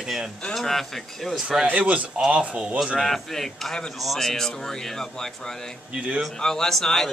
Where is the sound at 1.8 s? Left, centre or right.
Right.